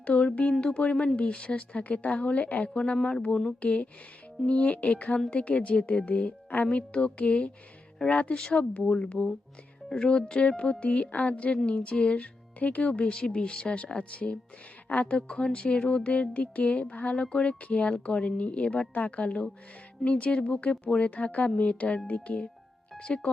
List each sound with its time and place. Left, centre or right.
0.0 s speech: left